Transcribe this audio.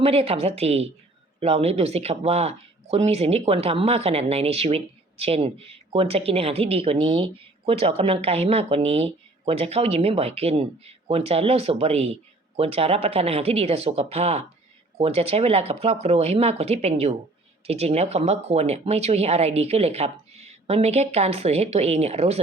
ไม่ได้ทำสักที ลองนึกดูสิครับว่า คุณมีสิ่งที่ควรทำมากขนาดไหนในชีวิต เช่น ควรจะกินอาหารที่ดีกว่านี้ ควรจะออกกำลังกายให้มากกว่านี้ ควรจะเข้ายิมให้บ่อยขึ้น ควรจะเลิกสูบบุหรี่ ควรจะรับประทานอาหารที่ดีต่อสุขภาพ ควรจะใช้เวลากับครอบครัวให้มากกว่าที่เป็นอยู่ จริงๆ แล้วคำว่าควรเนี่ยไม่ช่วยให้อะไรดีขึ้นเลยครับ มันเป็นแค่การสื่อให้ตัวเองเนี่ยรู้สึก